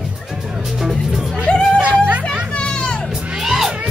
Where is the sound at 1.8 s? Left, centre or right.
Right.